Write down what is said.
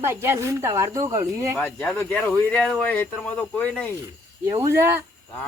ભજીયા છે ને તમારે તો ઘણું છે. બાજ્યા તો ઘેર હુઈ રહ્યા હોય, ખેતરમાં તો કોઈ નહીં. એવું છે?